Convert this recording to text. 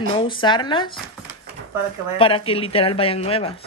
No usarlas para que literal vayan nuevas.